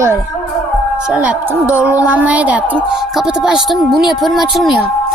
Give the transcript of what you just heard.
Böyle. Şöyle yaptım. Doğrulanmaya da yaptım. Kapatıp açtım. Bunu yapıyorum, açılmıyor.